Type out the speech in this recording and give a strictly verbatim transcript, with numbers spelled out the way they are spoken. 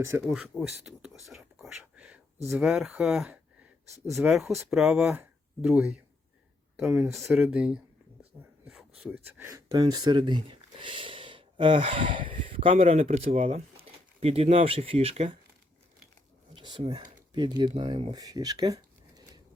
Ось, ось тут, ось зараз покажу. Зверха, зверху справа другий. Там він всередині. Не знаю, не фокусується. Там він всередині. Е, камера не працювала. Під'єднавши фішки. Зараз ми під'єднаємо фішки.